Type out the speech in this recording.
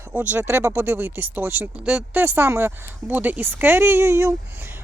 Отже, треба подивитись точно. Те саме буде і з керією.